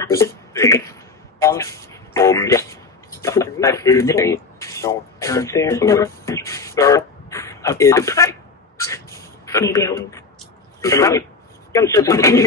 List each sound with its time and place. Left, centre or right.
0.0 s speech: centre
1.4 s a sound: centre
10.8 s a man's voice: centre